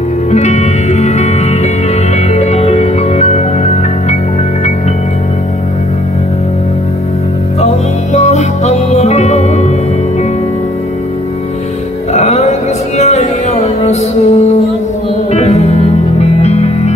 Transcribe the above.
Allah Allah, Agisna ya Rasulullah.